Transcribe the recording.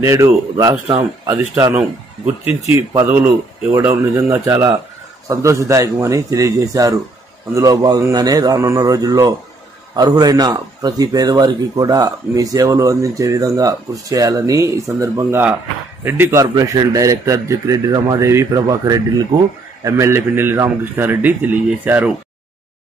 నేడు రాష్ట్ర అధిష్టానం గుర్తించి పదవులు ఇవ్వడం నిజంగా చాలా సంతోషదాయకమని తెలియజేశారు. అందులో భాగంగానే రానున్న రోజుల్లో అర్హులైన ప్రతి పేదవారికి కూడా మీ సేవలు అందించే విధంగా కృషి చేయాలని ఈ సందర్భంగా Reddy corporation director Jakkireddy Ramadevi Prabhakar రెడ్డిలకు MLA Pinnelli Ramakrishna Reddy తెలియజేశారు.